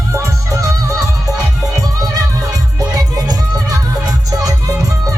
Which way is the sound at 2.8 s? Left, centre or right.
Right.